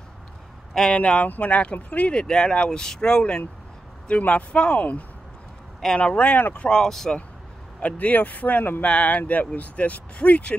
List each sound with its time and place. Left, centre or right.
0.7 s speech: centre
4.1 s speech: left
6.8 s speech: centre
7.8 s speech: left